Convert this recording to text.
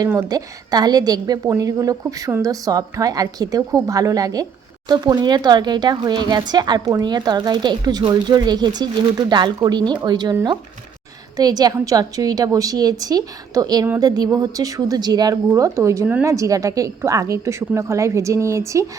মধ্যে, তাহলে দেখবে পনিরগুলো খুব সুন্দর সফট হয় আর খেতেও খুব ভালো লাগে। তো পনিরের তরকারিটা হয়ে গেছে। আর পনিরের তরকারিটা একটু ঝোল ঝোল রেখেছি, যেহেতু ডাল করিনি ওই জন্য। তো এই যে এখন চচ্চড়িটা বসিয়েছি, তো এর মধ্যে দিব হচ্ছে শুধু জিরার গুঁড়ো। তো ওই জন্য না জিরাটাকে একটু আগে একটু শুকনো খোলায় ভেজে নিয়েছি।